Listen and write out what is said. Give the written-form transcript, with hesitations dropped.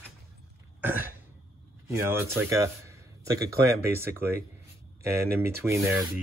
You know, it's like a clamp basically. And in between there, the